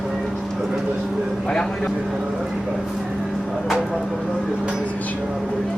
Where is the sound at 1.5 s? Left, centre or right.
Centre.